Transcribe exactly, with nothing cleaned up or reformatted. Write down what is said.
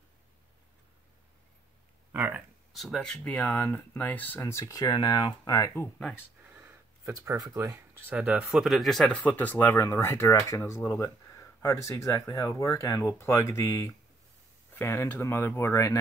All right, so that should be on nice and secure now. All right, ooh, nice. Fits perfectly. Just had to flip it, just had to flip this lever in the right direction. It was a little bit hard to see exactly how it would work, and we'll plug the fan into the motherboard right now.